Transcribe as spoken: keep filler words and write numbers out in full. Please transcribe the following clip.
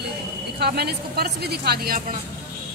दिखा, मैंने इसको पर्स भी दिखा दिया अपना।